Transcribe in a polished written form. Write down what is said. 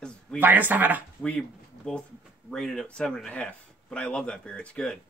Weihenstephaner. We both rated it 7.5, but I love that beer. It's good.